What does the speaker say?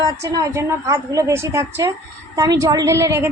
পারছে না, ওই জন্য ভাতগুলো বেশি থাকছে। তা আমি জল ঢেলে রেখে।